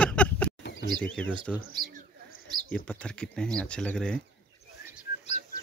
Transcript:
ये देखिए दोस्तों, ये पत्थर कितने हैं अच्छे लग रहे हैं।